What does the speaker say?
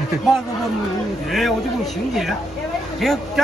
马这个这我就不清洁，这。